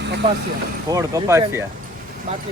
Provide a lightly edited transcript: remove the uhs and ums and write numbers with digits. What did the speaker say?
કપાસિયા. ખોડ કપાસિયા. બાકી.